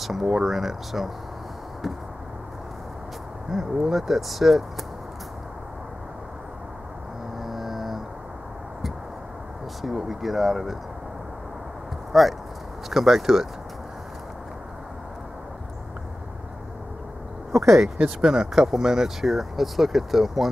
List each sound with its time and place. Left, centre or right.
0.0 s speech: centre
3.5 s speech: centre
7.4 s a sound: centre
9.8 s speech: centre
12.1 s speech: centre
17.5 s speech: right
18.2 s speech: centre